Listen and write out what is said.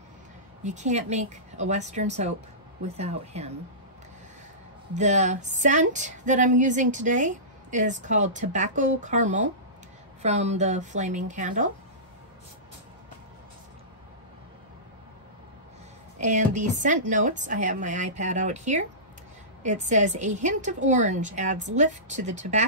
You can't make a Western soap without him. The scent that I'm using today is called Tobacco Caramel from the Flaming Candle. And the scent notes, I have my iPad out here. It says, a hint of orange adds lift to the tobacco.